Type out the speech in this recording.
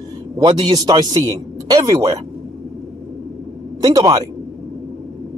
What do you start seeing? Everywhere. Think about it.